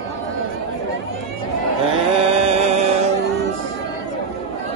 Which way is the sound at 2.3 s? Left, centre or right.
Right.